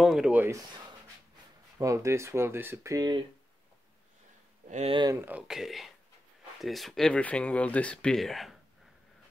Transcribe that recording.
It ways. Well, this will disappear, and okay, this everything will disappear.